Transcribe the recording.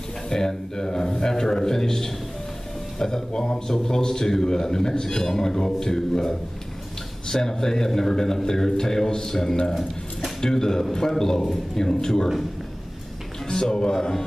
And after I finished, I thought, well, I'm so close to New Mexico, I'm going to go up to Santa Fe. I've never been up there, Taos, and do the Pueblo, tour. So.